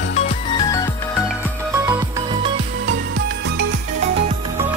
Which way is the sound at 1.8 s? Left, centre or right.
Centre.